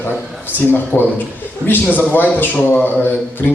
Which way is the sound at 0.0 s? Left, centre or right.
Left.